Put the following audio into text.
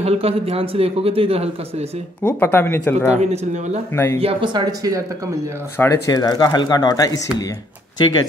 हल्का से ध्यान से देखोगे तो इधर हल्का से जैसे वो पता भी नहीं चल रहा, पता भी नहीं चलने वाला। नहीं। ये आपको 6,500 तक का मिल जाएगा। 6,500 का हल्का डॉट है इसीलिए, ठीक है।